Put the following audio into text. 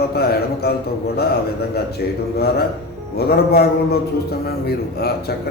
తర్వాత ఎడమ కాలుతో కూడా ఆ విధంగా చేయడం ద్వారా ఉదర భాగంలో చూస్తున్నాను మీరు ఆ చక్కని.